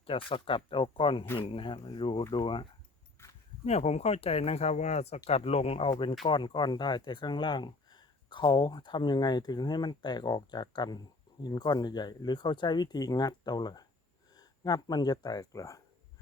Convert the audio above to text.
จะสกัดเอาก้อนหินนะฮะดูดูฮะ เนี่ยผมเข้าใจนะครับว่าสกัดลงเอาเป็นก้อนก้อนได้แต่ข้างล่าง เขาทำยังไงถึงให้มันแตกออกจากกันหินก้อนใหญ่ๆหรือเขาใช้วิธีงัดเอาเหรอ งัดมันจะแตกเหรอ?